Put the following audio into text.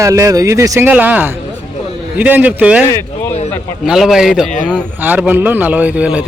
లేదు. ఇది సింగలా? ఇదేం చెప్తివే? 45. ఆరు బండ్లు 45,000 అయితే.